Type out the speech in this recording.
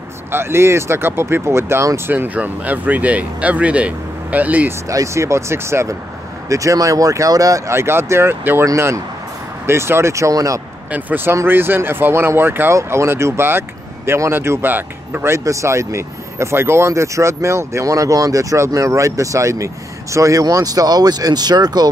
At least a couple people with Down syndrome every day. Every day. At least. I see about 6, 7. The gym I work out at, I got there, there were none. They started showing up. And for some reason, if I want to work out, I want to do back, they want to do back, but right beside me. If I go on the treadmill, they want to go on the treadmill right beside me. So he wants to always encircle.